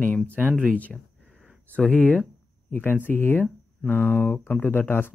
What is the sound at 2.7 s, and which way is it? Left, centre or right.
Speech, left.